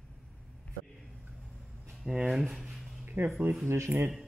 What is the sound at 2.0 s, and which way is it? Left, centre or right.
Speech, centre.